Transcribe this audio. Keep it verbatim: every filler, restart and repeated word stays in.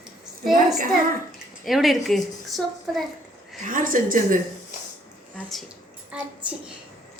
எப்படி இருக்கு? சூப்பராக இருக்கு. யார் செஞ்சது? ஆச்சி. ஆச்சி.